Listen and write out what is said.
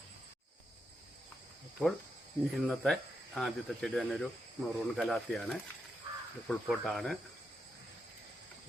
അപ്പോൾ ഇന്നത്തെ ആദ്യത്തെ ചെടി തന്നെ ഒരു മെറൂൺ കലാത്തിയാണ്. ഇത് ഫുൾ പോട്ടാണ്.